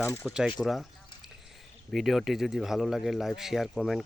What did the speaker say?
কোচাইকুড়া। ভিডিওটি যদি ভালো লাগে like, share, comment.